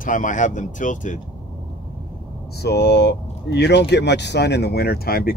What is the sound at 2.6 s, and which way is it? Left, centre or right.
Speech, left.